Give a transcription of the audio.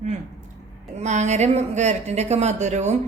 മാങ്ങരും ക്യാരറ്റിന്റെ ഒക്കെ മധുരവും.